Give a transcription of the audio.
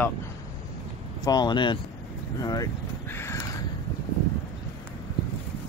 Falling in. All right.